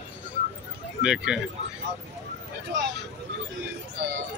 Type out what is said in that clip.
देखें।